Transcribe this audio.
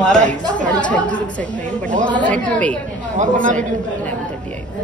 6:30 बजे सेट पे आई हूँ, बट सेट पे 11:30 आई।